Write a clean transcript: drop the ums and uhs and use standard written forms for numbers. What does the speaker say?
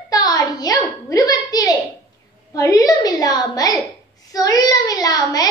தாடிய உருவத்திலே பல்லும் இல்லாமல் சொல்லும் இல்லாமல்.